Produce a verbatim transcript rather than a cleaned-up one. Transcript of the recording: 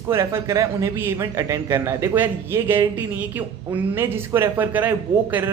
को रेफर करा है उन्हें भी इवेंट अटेंड करना है। देखो यार ये गारंटी नहीं है कि उनने जिसको रेफर करा है वो कर।